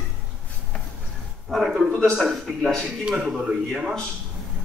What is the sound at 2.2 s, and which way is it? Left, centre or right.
A man's voice, centre.